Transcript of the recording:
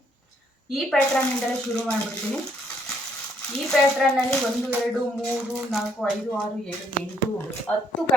ಈ ಪ್ಯಾಟ್ರನ್ನಿಂದಲೇ ಶುರು ಮಾಡಿಬಿಡ್ತೀನಿ. ಈ ಪ್ಯಾಟ್ರನ್ನಲ್ಲಿ 1, 2, 3, 4, 5, 6, 7, 8, 9, 10.